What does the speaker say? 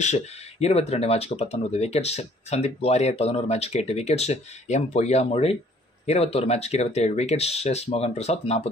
22 மேட்ச்க்கு 19 wickets. Sandeep warrior 11 மேட்ச்க்கு 8 wickets. M Poyyamozhi 21 மேட்ச்க்கு 27 wickets. S மோகன் பிரசாத்.